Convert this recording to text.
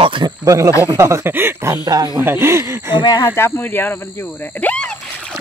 ເບິ່ງລະບົບລັອກ ຕັນທາງໄປ. ບໍ່ແມ່ນ ເຮົາຈັບມືດຽວແລ້ວມັນຢູ່ເດ້. ເດ້